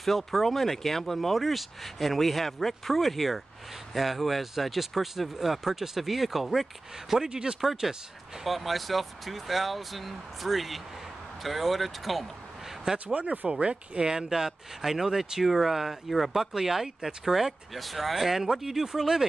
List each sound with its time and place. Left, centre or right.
0.0 s speech: centre
7.2 s speech: right
8.5 s speech: centre
12.9 s speech: right
13.5 s speech: right
14.0 s speech: right
17.7 s speech: centre